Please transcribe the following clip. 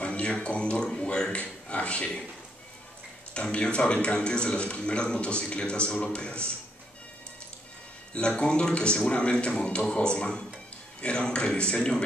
Compañía Condor Werk AG, también fabricantes de las primeras motocicletas europeas. La Cóndor que seguramente montó Hoffmann era un rediseño.